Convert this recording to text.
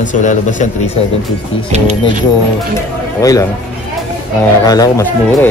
So lalabas yan 3,750. So medyo okay lang. Akala ko mas mura eh.